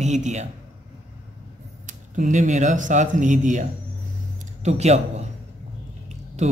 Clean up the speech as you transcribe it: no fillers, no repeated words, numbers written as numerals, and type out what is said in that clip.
नहीं दिया, तुमने मेरा साथ नहीं दिया तो क्या हुआ।